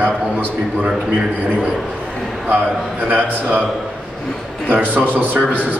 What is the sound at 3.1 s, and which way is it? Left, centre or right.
Speech, right.